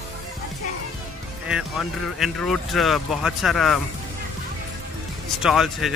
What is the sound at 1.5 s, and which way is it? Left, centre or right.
Speech, centre.